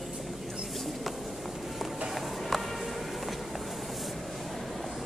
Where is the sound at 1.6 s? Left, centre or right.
Centre.